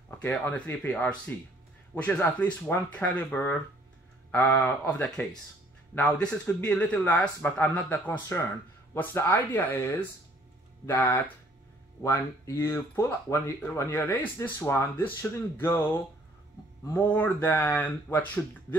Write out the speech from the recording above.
Okay, on a 3PRC, which is at least one caliber of the case. Now this could be a little less, but I'm not that concerned. What's the idea is that when you raise this one, this shouldn't go more than what should.